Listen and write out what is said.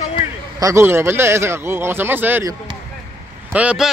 Kaku, no me perdés ese, Kaku. Vamos a ser más serio.